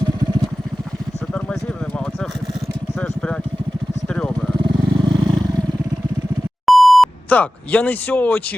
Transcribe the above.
Що тормозів нема, оце це ж, блядь, стрьомно. Так, я не цього очікував.